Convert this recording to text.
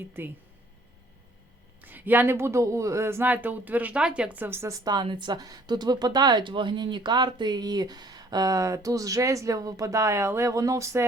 Йти. Я не буду, знаєте, утверждати, як це все станеться. Тут випадають вогняні карти і туз жезлів випадає, але воно все.